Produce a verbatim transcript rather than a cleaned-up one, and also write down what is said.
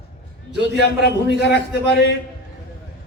যদি আমরা ভূমিকা রাখতে পারি।